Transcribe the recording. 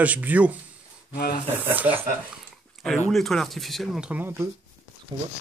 Bio. Voilà. Elle est où l'étoile artificielle? Montre-moi un peu ce qu'on voit.